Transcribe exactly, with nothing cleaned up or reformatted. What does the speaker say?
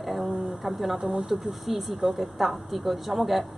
È un campionato molto più fisico che tattico, diciamo che.